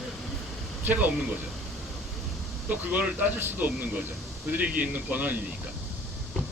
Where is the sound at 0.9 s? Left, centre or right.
Right.